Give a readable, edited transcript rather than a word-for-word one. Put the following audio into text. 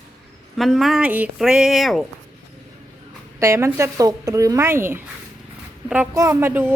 มันมาอีกแล้ว แต่มันจะตกหรือไม่ เราก็มาดู